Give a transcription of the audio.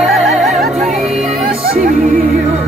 Shield.